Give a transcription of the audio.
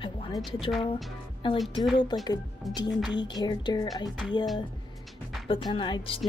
I wanted to draw. I like doodled like a D&D character idea, but then I just